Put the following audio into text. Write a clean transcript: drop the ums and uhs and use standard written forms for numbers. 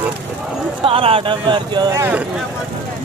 سارا ٹبر چور۔